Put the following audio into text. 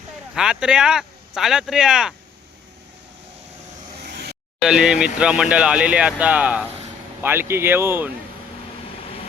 खात र्या, चालत र्या. मित्रमंडळ आलेले आता पालखी घेऊन.